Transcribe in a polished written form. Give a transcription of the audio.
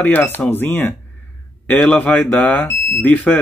Variaçãozinha, ela vai dar diferença.